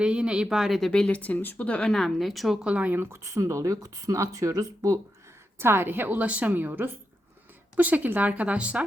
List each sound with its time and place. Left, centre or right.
0.0 s speech: centre
0.4 s speech: centre
0.8 s speech: centre
1.1 s speech: left
1.5 s speech: left
1.9 s speech: centre
2.6 s speech: right
3.1 s speech: right
5.5 s a woman's voice: right